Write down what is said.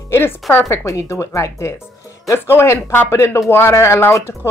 It is perfect when you do it like this. Just go ahead and pop it in the water, allow it to cook.